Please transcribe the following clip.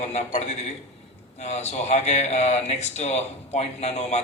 ಪಡೆದಿದ್ದೀವಿ. So ಹಾಗೆ next point ನಾನು.